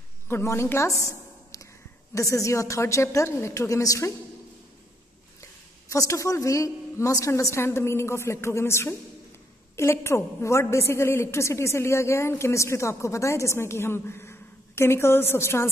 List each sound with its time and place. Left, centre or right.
0.3 s a woman's voice: left
1.5 s a sound: left
2.1 s a woman's voice: left
5.4 s a woman's voice: left